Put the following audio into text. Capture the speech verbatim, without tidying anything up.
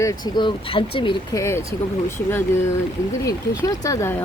지금 반쯤 이렇게 지금 보시면은 은근히 이렇게 휘었잖아요.